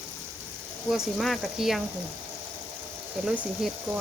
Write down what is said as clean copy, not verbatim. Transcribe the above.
กว่าสิมากะเที่ยงพู้น ก็เลยสิเฮ็ดก่อน